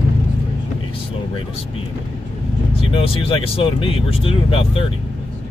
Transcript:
A slow rate of speed. So you know, it seems like it's slow to me. We're still doing about 30.